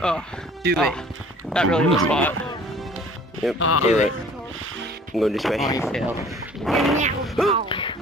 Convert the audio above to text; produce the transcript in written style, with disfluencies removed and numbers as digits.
Oh, Do it. That really hit the spot. Yep. Alright. I'm going this way. Oh, you failed.